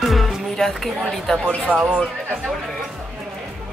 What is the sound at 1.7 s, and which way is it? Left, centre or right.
Speech, right.